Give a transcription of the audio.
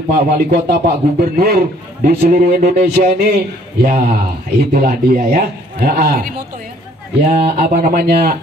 Pak Wali Kota, Pak Gubernur di seluruh Indonesia ini, ya itulah dia ya. Ya apa namanya?